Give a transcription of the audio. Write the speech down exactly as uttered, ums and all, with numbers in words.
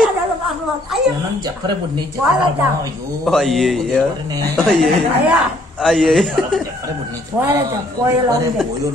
ನಾನು ಜಪ್ಪರೆ ಬುಡ್ನಿ. ಅಯ್ಯಯ್ಯೋ ಅಯ್ಯಯ್ಯೋ ಅಯ್ಯಯ್ಯೋ. ಜಪ್ಪರೆ ಬುಡ್ನಿ. ಪೋಯಲ. ಪೋಯಲ.